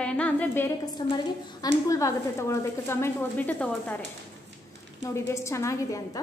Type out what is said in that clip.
ಅಂದರೆ ಬೇರೆ ಕಸ್ಟಮರ್ಗೆ ಅನುಕೂಲವಾಗುತ್ತೆ ತಗೊಳ್ಳೋದಕ್ಕೆ, ಕಮೆಂಟ್ ಓದ್ಬಿಟ್ಟು ತಗೊಳ್ತಾರೆ. ನೋಡಿ, ಇದು ಎಷ್ಟು ಚೆನ್ನಾಗಿದೆ ಅಂತ.